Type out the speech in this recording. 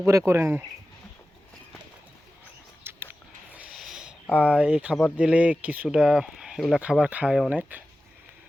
করে করেন। আর এই খাবার দিলে কিছুটা এগুলা খাবার খায় অনেক।